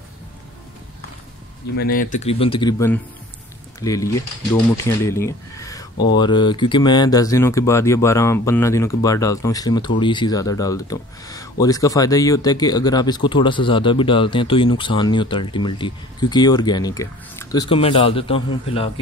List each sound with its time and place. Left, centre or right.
1.8 s speech: left